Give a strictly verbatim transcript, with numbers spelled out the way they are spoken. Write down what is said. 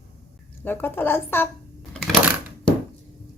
แล้วก็โทรศัพท์